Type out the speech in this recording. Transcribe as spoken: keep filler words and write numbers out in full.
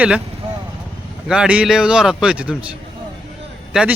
केलं. गाडी लय जोरात पळते तुमची. त्या दिवशी.